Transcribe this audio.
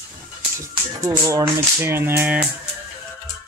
Just cool little ornaments here and there.